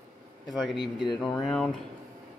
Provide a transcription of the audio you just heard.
If I can even get it around.